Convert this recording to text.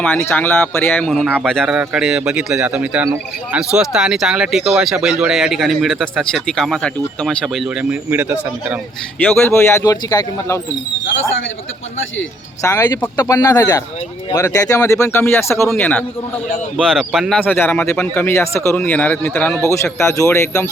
आणि चांगला पर्याय म्हणून हा बाजाराकडे बघितलं जातं मित्रांनो. आणि स्वस्त आणि चांगल्या टिकाऊ अशा बैलजोड्या या ठिकाणी मिळत असतात. शेती कामासाठी उत्तम अशा बैलजोड्या मिळत असतात मित्रांनो. योगेश भाऊ, या जोडची काय किंमत लावली तुम्ही? दादा, सांगायचे फक्त 50. सांगायची फक्त 50,000. बरं, त्याच्यामध्ये पण कमी जास्त करून घेणार? बरं, 50,000मध्ये पण कमी जास्त करून घेणार आहेत मित्रांनो. बघू शकता, जोड एकदम.